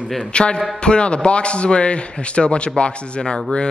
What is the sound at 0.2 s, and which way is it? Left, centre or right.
A man's voice, left.